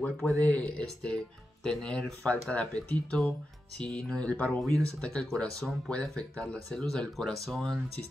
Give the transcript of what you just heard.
Igual puede tener falta de apetito. Si el parvovirus ataca el corazón, puede afectar las células del corazón,